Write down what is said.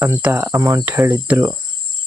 ಅಂತ ಅಮೌಂಟ್ ಹೇಳಿದ್ರು.